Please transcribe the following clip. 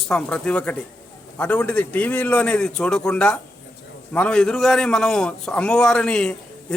ప్రతి ఒక్కటి. అటువంటిది టీవీల్లో అనేది చూడకుండా మనం ఎదురుగానే మనం అమ్మవారిని.